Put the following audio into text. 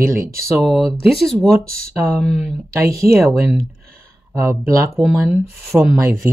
Village. So this is what I hear when a black woman from my